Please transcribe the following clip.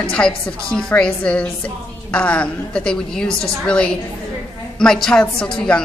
Types of key phrases that they would use just really, my child's still too young.